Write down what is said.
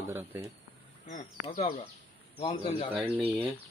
उधर आते हैं। करंट नहीं है।